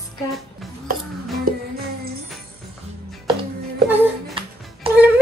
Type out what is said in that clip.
Cut.